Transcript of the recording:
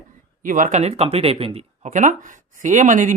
ఈ వర్క్ అనేది కంప్లీట్ అయిపోయింది. ఓకేనా? సేమ్ అనేది.